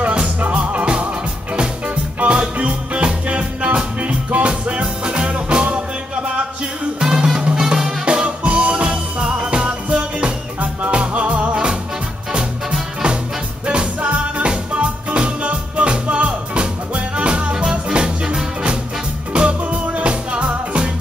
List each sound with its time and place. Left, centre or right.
0.0 s music: right
2.1 s music: right
7.0 s music: centre
8.5 s music: right
12.3 s music: right